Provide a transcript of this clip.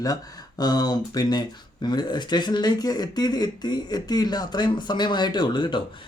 പിന്നെ സ്റ്റേഷനിലേക്ക് എത്തിയില്ല, അത്രയും സമയമായിട്ടേ ഉള്ളൂ കേട്ടോ.